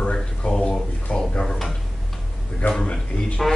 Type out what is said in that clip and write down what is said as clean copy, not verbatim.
Correct to call what we call government, the government agency.